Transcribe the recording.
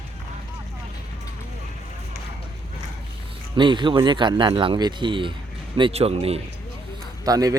นี่คือบรรยากาศด้านหลังเวทีในช่วงนี้ ตอนนี้